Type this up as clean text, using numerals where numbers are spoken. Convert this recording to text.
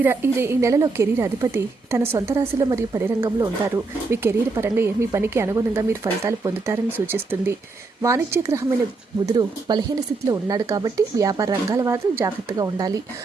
ఈ నెలలో కెరీర్ అధిపతి తన సొంత రాశిలో మరియు పని రంగంలో ఉంటారు. మీ కెరీర్ పరంగా మీ పనికి అనుగుణంగా మీరు ఫలితాలు పొందుతారని సూచిస్తుంది. వాణిజ్య గ్రహమైన బుధుడు బలహీన స్థితిలో ఉన్నాడు కాబట్టి వ్యాపార రంగాల వారు జాగ్రత్తగా ఉండాలి.